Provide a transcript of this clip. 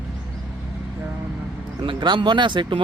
না, গ্রাম মনে আছে একটু?